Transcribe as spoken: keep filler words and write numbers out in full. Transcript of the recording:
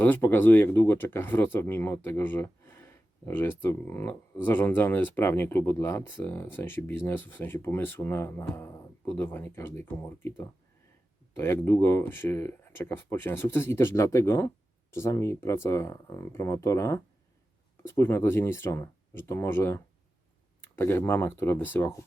To też pokazuje, jak długo czeka Wrocław, mimo tego, że, że jest to no, zarządzany sprawnie klub od lat, w sensie biznesu, w sensie pomysłu na, na budowanie każdej komórki, to, to jak długo się czeka w sporcie na sukces i też dlatego czasami praca promotora, spójrzmy na to z innej strony, że to może tak jak mama, która wysyła